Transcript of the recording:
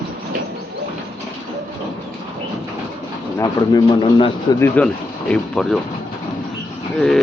અને આપણે મહેમાનો નાસ્તો દીધો ને એ ઉપર જો. એ.